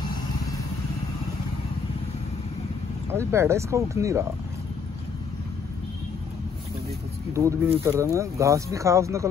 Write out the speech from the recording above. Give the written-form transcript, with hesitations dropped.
आज बैठा इसका उठ नहीं रहा, दूध भी नहीं उतर रहा। मैं घास भी खा उसने कल।